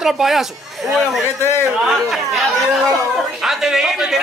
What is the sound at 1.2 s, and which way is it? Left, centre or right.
Speech, left.